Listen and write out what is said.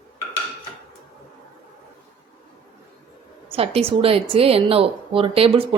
சட்டி சூடாயிடுச்சு. எண்ணெய் ஒரு டேபிள் ஸ்பூன்.